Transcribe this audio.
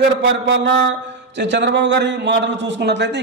గారి పరిపాలన, చంద్రబాబు గారి మాటలు చూసుకున్నట్లయితే.